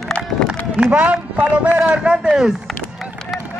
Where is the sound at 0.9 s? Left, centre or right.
Right.